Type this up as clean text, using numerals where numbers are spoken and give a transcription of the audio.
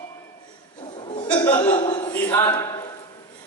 นี่ท่าน